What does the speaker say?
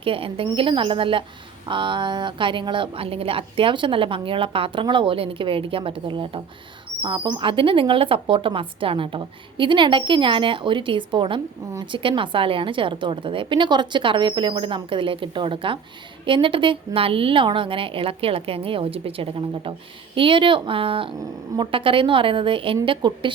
എന്തെങ്കിലും നല്ല നല്ല കാര്യങ്ങൾ അല്ലെങ്കിൽ അത്യാവശ്യം നല്ല ഭംഗിയുള്ള പാത്രങ്ങളോ പോലും എനിക്ക് മേടിക്കാൻ പറ്റത്തുള്ളൂ കേട്ടോ. അപ്പം അതിന് നിങ്ങളുടെ സപ്പോർട്ട് മസ്റ്റാണ് കേട്ടോ. ഇതിനിടയ്ക്ക് ഞാൻ ഒരു ടീസ്പൂണും ചിക്കൻ മസാലയാണ് ചേർത്ത് കൊടുത്തത്. പിന്നെ കുറച്ച് കറിവേപ്പിലയും കൂടി നമുക്കിതിലേക്ക് ഇട്ട് കൊടുക്കാം. എന്നിട്ടിത് നല്ലോണം ഇങ്ങനെ ഇളക്കി ഇളക്കി അങ്ങ് യോജിപ്പിച്ചെടുക്കണം കേട്ടോ. ഈ ഒരു മുട്ടക്കറി എന്ന് പറയുന്നത് എന്റെ കുട്ടി.